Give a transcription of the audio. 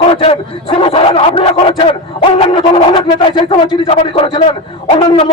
করেছেন, শিবু সরেন আপনিও করেছেন, অন্যান্য দলের অনেক নেতাই সেই সময় চিঠি চাপাটি করেছিলেন, অন্যান্য।